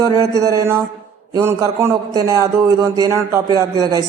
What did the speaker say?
ಅವ್ರು ಹೇಳ್ತಿದ್ದಾರೆ ಏನೋ, ಇವನು ಕರ್ಕೊಂಡು ಹೋಗ್ತೇನೆ, ಅದು ಇದು ಅಂತ ಏನೇನೋ ಟಾಪಿಕ್ ಆಗ್ತಿದೆ ಗೈಸ್.